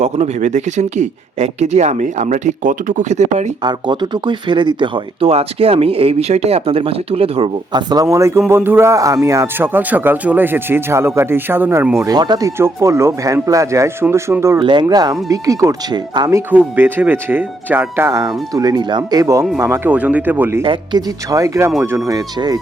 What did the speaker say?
কখনো ভেবে দেখেছেন কি 1 কেজি আমে আমরা ঠিক কতটুকু খেতে পারি আর কতটুকুই ফেলে দিতে হয়? তো আজকে আমি এই বিষয়টাই আপনাদের মাঝে তুলে ধরবো। আসসালামু আলাইকুম বন্ধুরা, আমি আজ সকাল সকাল চলে এসেছি ঝালকাঠি সাধনার মোড়ে। হঠাৎই চোখ পড়লো ভ্যান প্লাজায় সুন্দর সুন্দর ল্যাংড়া আম বিক্রি করছে। আমি খুব বেছে বেছে 4টা আম তুলে নিলাম এবং মামাকে ওজন দিতে বলি। 1 কেজি 6 গ্রাম ওজন হয়েছে এই।